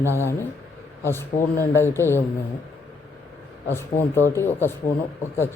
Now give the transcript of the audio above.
కానీ ఆ స్పూన్ నిండా అయితే వేయము మేము. ఆ స్పూన్ తోటి ఒక స్పూను ఒక.